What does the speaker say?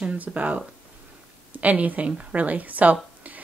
About anything really. So.